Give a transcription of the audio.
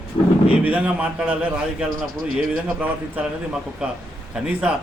ఏ విధంగా మాట్లాడాలి, రాజకీయాలు ఉన్నప్పుడు ఏ విధంగా ప్రవర్తించాలనేది మాకు ఒక కనీస.